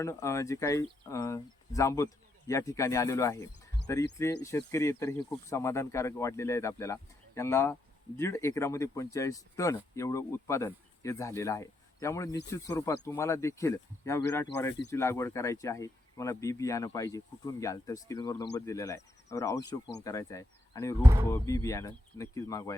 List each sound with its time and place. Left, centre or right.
0.0 s speech: centre
21.0 s speech: centre
21.3 s speech: centre